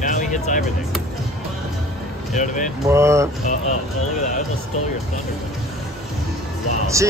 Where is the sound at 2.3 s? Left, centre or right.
Left.